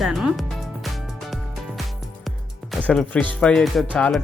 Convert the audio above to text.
అసలు fish fry అయితే చాలా.